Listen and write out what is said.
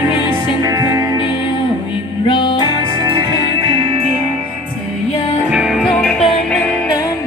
ให้ฉันคนเดียวยังรอฉันแค่คนเดียว เธอยังคงเป็นเหมือนเดิม。